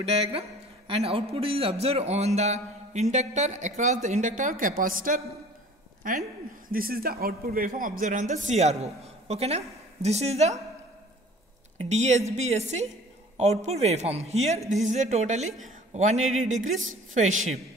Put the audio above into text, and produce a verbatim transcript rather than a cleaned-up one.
Diagram, and output is observed on the inductor, across the inductor capacitor, and this is the output waveform observed on the C R O. Okay, now this is the D S B S C output waveform. Here this is a totally one eighty degrees phase shift.